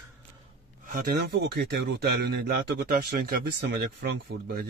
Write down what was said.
Hát én nem fogok 2 eurót ellőni egy látogatásra, inkább visszamegyek Frankfurtba egy